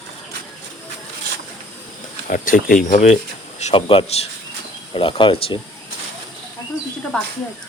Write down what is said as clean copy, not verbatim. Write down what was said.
আর ঠিক এইভাবে সব গাছ রাখা হয়েছে। এখনো কিছুটা বাকি আছে।